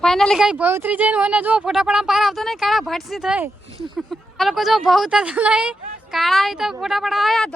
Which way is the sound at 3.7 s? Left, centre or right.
Centre.